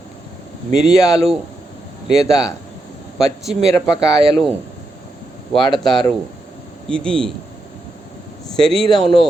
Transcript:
మిరియాలు లేదా పచ్చిమిరపకాయలు వాడతారు. ఇది శరీరంలో.